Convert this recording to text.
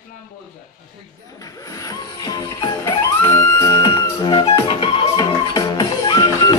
नाम बोल सर।